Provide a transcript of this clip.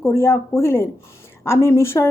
করিয়া কহিলেন, আমি মিশরের।